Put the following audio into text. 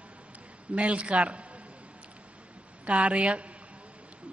मिलकर कार्य।